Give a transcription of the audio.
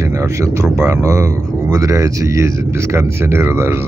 Вообще труба, но умудряется ездить без кондиционера даже.